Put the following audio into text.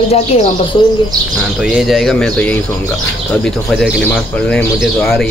जाके वहाँ पर सोएंगे। हाँ तो ये जाएगा, मैं तो यहीं सोऊंगा। तो अभी तो फजर की नमाज़ पढ़ रहे हैं, मुझे तो आ रही।